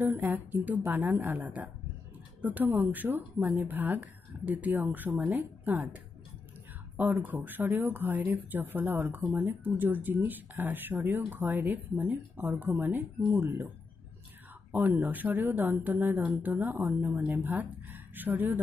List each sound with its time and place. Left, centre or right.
0.0 s speech: right
7.0 s speech: right
14.7 s speech: right